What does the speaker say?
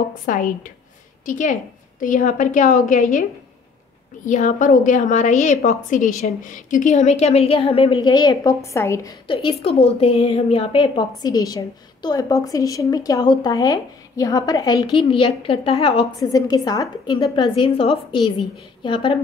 Oxide, ठीक है। तो यहाँ पर क्या हो गया, ये यहाँ पर हो गया हमारा ये एपॉक्सीडेशन, क्योंकि हमें क्या मिल गया, हमें मिल गया ये एपॉक्साइड, तो इसको बोलते हैं हम यहाँ पे एपॉक्सीडेशन। तो एपॉक्सीडेशन में क्या होता है, यहाँ पर एल्कीन रिएक्ट करता है ऑक्सीजन के साथ in the presence of Ag। यहाँ पर हम